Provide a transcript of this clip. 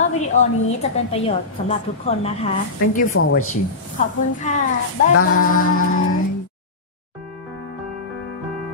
วิดีโอนี้จะเป็นประโยชน์สำหรับทุกคนนะคะ Thank you for watching. ขอบคุณค่ะ บ๊ายบาย Bye.